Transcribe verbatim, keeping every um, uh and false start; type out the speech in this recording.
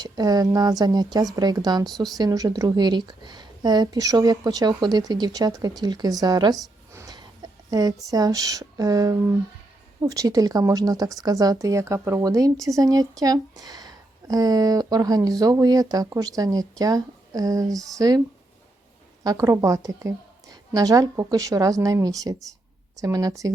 На заняття з брейкдансу. Син уже другий рік пішов, як почав ходити, дівчатка тільки зараз. Ця ж ем, ну, вчителька, можна так сказати, яка проводить їм ці заняття, організовує також заняття з акробатики. На жаль, поки що раз на місяць. Це ми на цих